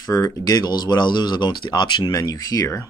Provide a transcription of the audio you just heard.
For giggles, what I'll do is I'll go into the option menu here.